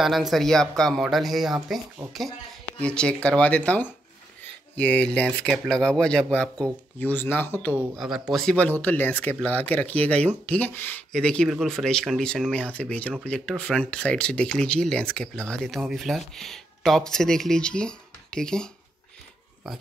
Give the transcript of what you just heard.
आनंद sir ये आपका model है यहाँ पे। ओके, ये चेक करवा देता हूँ। ये लेंस कैप लगा हुआ, जब आपको यूज़ ना हो तो अगर पॉसिबल हो तो लेंस कैप लगा के रखिएगा यूँ, ठीक है। ये देखिए बिल्कुल फ्रेश कंडीशन में यहाँ से भेज रहा हूँ projector. Front side से देख लीजिए, लेंस कैप लगा देता हूँ अभी फ़िलहाल। टॉप से देख लीजिए, ठीक है।